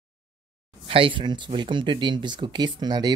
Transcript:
Hi friends, welcome to TNPSC cookies. நிறைய.